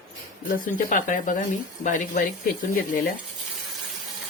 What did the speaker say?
लसूणच्या पाकळ्या बघा, मी बारीक बारीक ठेचून घेतलेल्या.